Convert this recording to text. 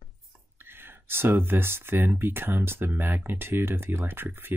So this then becomes the magnitude of the electric field.